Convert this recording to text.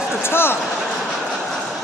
The tongue.